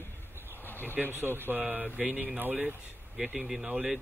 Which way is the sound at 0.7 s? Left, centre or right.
Left.